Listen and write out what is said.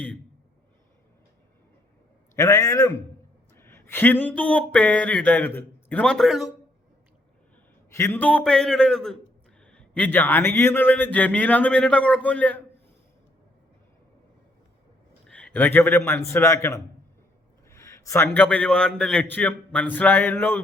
ഏതായാലും ഹിന്ദു പേരിടരുത്, ഇത് മാത്രമേ ഉള്ളൂ. ഹിന്ദു പേരിടരുത്. ഈ ജാനകി എന്നുള്ളതിന് ജമീല എന്ന് പേരിട്ടാൽ കുഴപ്പമില്ല. ഇതൊക്കെ അവരെ മനസ്സിലാക്കണം. സംഘപരിവാറിന്റെ ലക്ഷ്യം മനസ്സിലായല്ലോ.